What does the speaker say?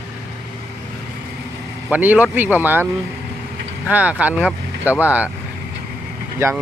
วันนี้รถวิ่งประมาณ 5 คันครับ แต่ว่า ยัง